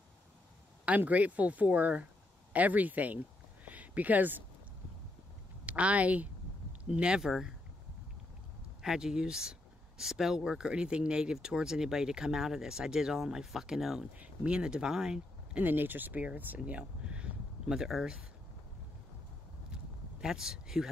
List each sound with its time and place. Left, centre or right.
0.8 s speech: right
3.6 s a sound: right
5.7 s speech: right
7.2 s speech: centre
8.8 s speech: centre
14.1 s speech: right
15.6 s speech: right; by 18.2 s centre
20.2 s speech: centre